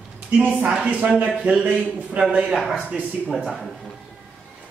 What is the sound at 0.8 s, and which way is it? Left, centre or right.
A man's voice, right.